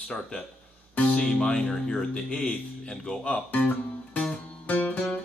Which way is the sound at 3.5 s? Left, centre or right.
Left.